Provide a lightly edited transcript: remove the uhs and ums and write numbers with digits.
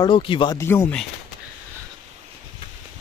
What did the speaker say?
पहाड़ों की वादियों में।